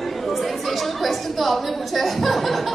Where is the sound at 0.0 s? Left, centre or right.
Centre.